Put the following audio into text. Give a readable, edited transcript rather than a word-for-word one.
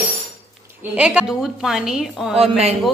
एक दूध, पानी और मैंगो।